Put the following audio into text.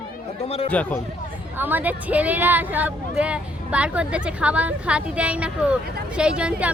এখন আমাদের ছেলেরা সব বার করে দিচ্ছে, খাবার খাতি দেয় না কো, সেই জন্য।